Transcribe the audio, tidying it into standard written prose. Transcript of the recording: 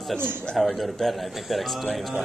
That's how I go to bed, and I think that explains why.